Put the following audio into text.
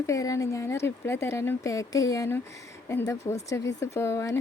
പേരാണ് ഞാൻ റിപ്ലൈ തരാനും പാക്ക് ചെയ്യാനും എന്താ പോസ്റ്റ് ഓഫീസിൽ പോകാനും.